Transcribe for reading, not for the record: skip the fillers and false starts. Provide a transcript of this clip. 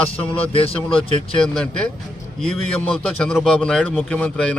రాష్ట్రంలో దేశంలో చర్చ ఏంటంటే ఈవీఎంలతో చంద్రబాబు నాయుడు ముఖ్యమంత్రి అయిన.